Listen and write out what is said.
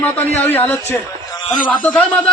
માતાની આવી હાલત છે અને વાતો થાય માતા.